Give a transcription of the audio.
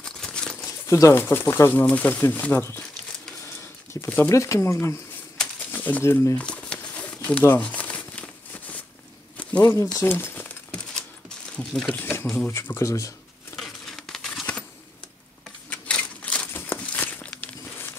Сюда, как показано на картинке, да, тут типа таблетки можно отдельные. Сюда ножницы. Вот на картинке можно лучше показать.